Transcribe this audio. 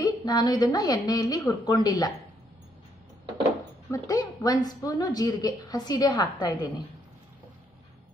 ನಾನು ಇದನ್ನು ಎಣ್ಣೆಯಲ್ಲಿ ಹುರ್ಕೊಂಡಿಲ್ಲ. ಮತ್ತು 1 ಸ್ಪೂನು ಜೀರಿಗೆ ಹಸಿದೆ ಹಾಕ್ತಾ ಇದ್ದೀನಿ.